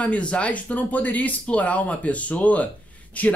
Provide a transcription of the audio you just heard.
Amizade, tu não poderia explorar uma pessoa, tirar